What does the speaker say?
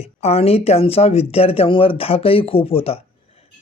आणि त्यांचा विद्यार्थ्यांवर धाकही खूप होता.